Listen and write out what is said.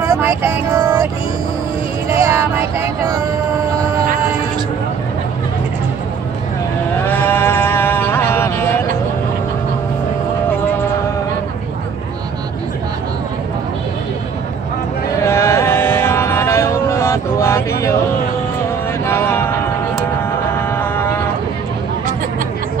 Mai theng ơi, ti lê mai theng ơi.